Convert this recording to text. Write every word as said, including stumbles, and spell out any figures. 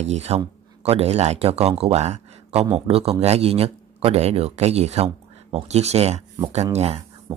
Gì không? Có để lại cho con của bả, có một đứa con gái duy nhất, có để được cái gì không? Một chiếc xe, một căn nhà, một.